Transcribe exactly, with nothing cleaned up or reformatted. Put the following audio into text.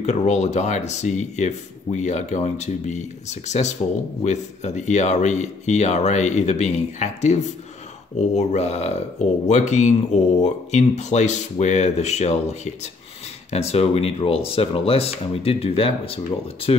We've got to roll a die to see if we are going to be successful with uh, the E R E, E R A either being active or, uh, or working or in place where the shell hit. And so we need to roll seven or less, and we did do that. So we rolled a two.